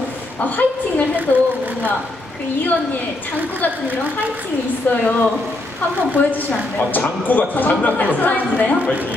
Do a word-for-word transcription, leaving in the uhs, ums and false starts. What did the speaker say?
막 화이팅을 해도 뭔가 그 이유 언니의 장구 같은 이런 화이팅이 있어요. 한번 보여주시면 안 돼요? 아, 장구 같은 장난꾸러기. 화이팅이요? 화이팅.